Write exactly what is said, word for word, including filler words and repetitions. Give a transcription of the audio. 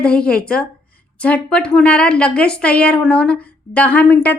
दही घ्यायचं. झटपट होणारा, लगेच तयार होणार, दहा मिनिटात.